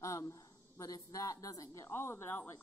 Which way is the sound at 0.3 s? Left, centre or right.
Left.